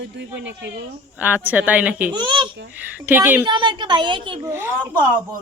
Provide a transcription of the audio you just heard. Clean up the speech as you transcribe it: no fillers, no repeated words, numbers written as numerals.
দুই বোনে খাইবো। আচ্ছা, তাই নাকি? ঠিকই। আমার একটা ভাইয়া খাইবো।